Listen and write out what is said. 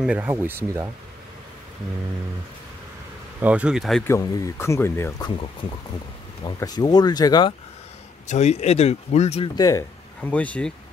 판매를 하고 있습니다. 저기 다육경 여기 큰 거 있네요. 큰 거, 큰 거, 큰 거. 왕따시. 요거를 제가 저희 애들 물 줄 때 한 번씩.